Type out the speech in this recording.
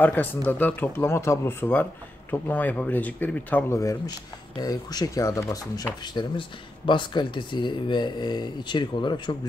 Arkasında da toplama tablosu var. Toplama yapabilecekleri bir tablo vermiş. Kuşe kağıda basılmış afişlerimiz. Bas kalitesi ve içerik olarak çok güzel.